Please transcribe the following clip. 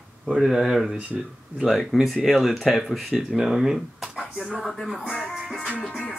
Where did I hear this shit? It's like Missy Elliott type of shit, you know what I mean? Jag lovade mig själv, jag skulle bli en.